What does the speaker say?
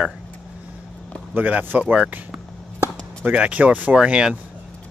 Look at that footwork. Look at that killer forehand.